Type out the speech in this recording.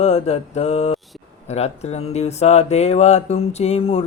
दत्त. रात्रंदिवसा देवा तुमची मूर्ती.